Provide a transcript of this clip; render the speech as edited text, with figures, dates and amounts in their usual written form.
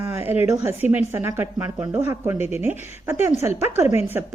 ಎರಡು ಹಸಿಮೆಣಸನ್ನು ಕಟ್ ಮಾಡಿಕೊಂಡು ಹಾಕ್ಕೊಂಡಿದ್ದೀನಿ. ಮತ್ತು ಒಂದು ಸ್ವಲ್ಪ ಕರಿಬೇವಿನ ಸೊಪ್ಪು.